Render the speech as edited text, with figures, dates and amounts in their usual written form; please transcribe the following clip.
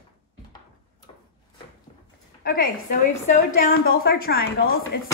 Okay, so we've sewed down both our triangles. It's